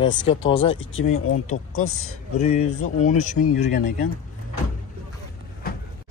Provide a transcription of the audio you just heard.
Краска toza, 2019, 113 ming yurgan ekan.